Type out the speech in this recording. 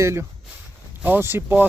Olha um cipó.